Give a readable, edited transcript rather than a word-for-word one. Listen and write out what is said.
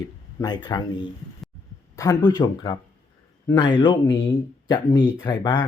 ในครั้งนี้ ท่านผู้ชมครับ ในโลกนี้จะมีใครบ้าง